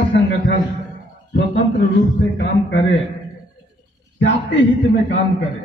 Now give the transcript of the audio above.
संगठन स्वतंत्र रूप से काम करे, जाति हित में काम करे।